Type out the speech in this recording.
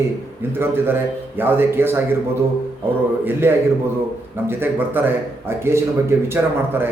ನಿಂತ್ಕೊಂತಿದ್ದಾರೆ. ಯಾವುದೇ ಕೇಸ್ ಆಗಿರ್ಬೋದು, ಅವರು ಎಲ್ಲೇ ಆಗಿರ್ಬೋದು, ನಮ್ಮ ಜೊತೆಗೆ ಬರ್ತಾರೆ, ಆ ಕೇಸಿನ ಬಗ್ಗೆ ವಿಚಾರ ಮಾಡ್ತಾರೆ.